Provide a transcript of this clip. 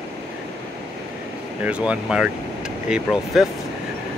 Here's one marked April 5th.